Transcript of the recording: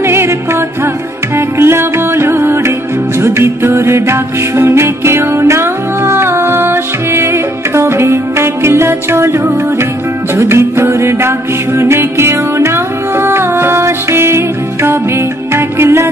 কথা একলা বলো রে, যদি তোর ডাক শুনে কেউ না আসে তবে একলা চলো রে, যদি তোর ডাক শুনে কেউ না আসে তবে একলা।